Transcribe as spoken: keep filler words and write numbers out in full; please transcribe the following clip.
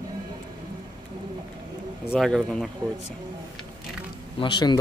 За городом находится. Машина.